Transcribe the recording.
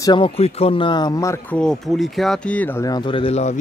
Siamo qui con Marco Pulicati, l'allenatore della